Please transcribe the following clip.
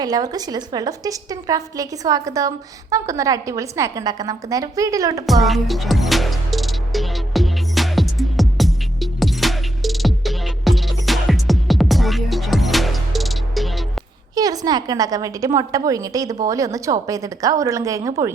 എല്ലാവർക്കും Shilu's world of taste and ക്രാഫ്റ്റിലേക്ക് സ്വാഗതം. നമുക്കൊന്നൊരു അടിപൊളി സ്നാക്ക് ഉണ്ടാക്കാം. നമുക്ക് നേരെ വീട്ടിലോട്ട് പോകാം. ഈ ഒരു സ്നാക്ക് ഉണ്ടാക്കാൻ വേണ്ടിയിട്ട് മുട്ട പുഴുങ്ങിയിട്ട് ഇതുപോലെ ഒന്ന് ചോപ്പ് ചെയ്തെടുക്കുക. ഉരുളൻകിഴങ്ങ് പുഴുങ്ങി.